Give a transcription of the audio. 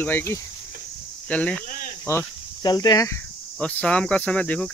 भाई की चलने और चलते हैं। और शाम का समय देखो।